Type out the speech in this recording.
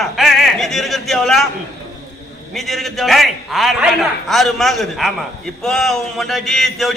மீதி இருக்கிறது எவ்வளோ? மீதி இருக்கிறது எவ்வளோ? 6 மாதம். 6 மாங்குது. ஆமா. இப்போ உன் பொண்டாட்டி தேவடி.